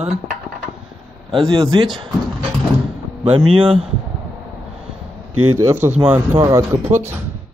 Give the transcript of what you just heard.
Also ihr seht, bei mir geht öfters mal ein Fahrrad kaputt.